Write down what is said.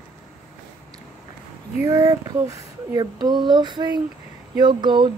You're bluffing. You'll go.